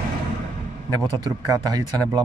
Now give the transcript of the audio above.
Nebo ta trubka, ta hadice nebyla.